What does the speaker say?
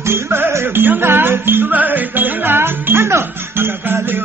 Yonga. Yonga. Hando.